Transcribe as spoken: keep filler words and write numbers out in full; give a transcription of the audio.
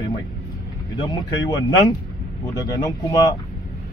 Mai idan muka yi wannan, to daga nan kuma.